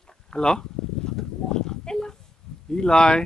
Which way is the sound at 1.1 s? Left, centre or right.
Centre.